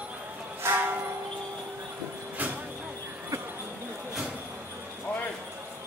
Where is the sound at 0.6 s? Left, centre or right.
Right.